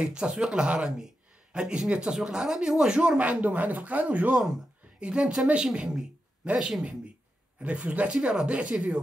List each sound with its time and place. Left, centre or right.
0.0 s a man's voice: centre
5.0 s a man's voice: centre
7.6 s speech: right